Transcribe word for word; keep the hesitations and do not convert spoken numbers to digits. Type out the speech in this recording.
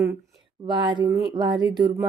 వారిని వారి దుర్మార్గ.